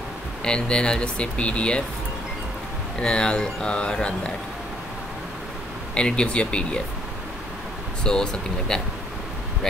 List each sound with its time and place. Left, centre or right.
0.4 s speech: centre
3.0 s speech: centre
5.9 s speech: centre
8.0 s speech: centre